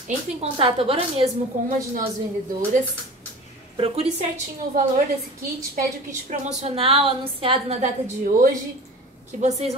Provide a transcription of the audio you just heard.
Entre em contato agora mesmo com uma de nós vendedoras. Procure certinho o valor desse kit, pede o kit promocional anunciado na data de hoje, que vocês